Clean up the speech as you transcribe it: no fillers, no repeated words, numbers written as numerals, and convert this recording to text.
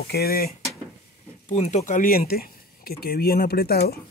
Quede punto caliente, que quede bien apretado.